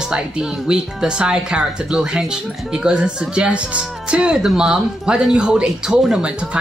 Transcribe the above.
Like the side character, the little henchman. He goes and suggests to the mom, why don't you hold a tournament to find